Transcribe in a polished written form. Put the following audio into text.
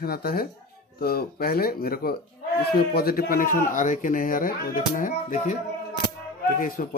आता है। तो पहले मेरे को इसमें पॉजिटिव कनेक्शन आ रहा है कि नहीं आ रहा है वो देखना है। देखिए इसमें।